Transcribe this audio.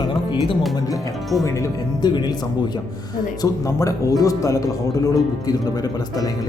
കാരണം ഏത് മൊമെന്റിലും എപ്പോൾ വേണേലും എന്ത് വേണേലും സംഭവിക്കാം. സോ നമ്മുടെ ഓരോ സ്ഥലത്തുള്ള ഹോട്ടലുകൾ ബുക്ക് ചെയ്തിട്ടുണ്ട് വേറെ പല സ്ഥലങ്ങളിൽ.